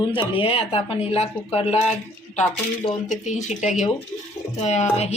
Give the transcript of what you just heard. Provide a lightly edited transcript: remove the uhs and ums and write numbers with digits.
झाली आहे. आता आपण हिला कुकरला टाकून 2 ते 3 शिट्या घेऊ. तर ही.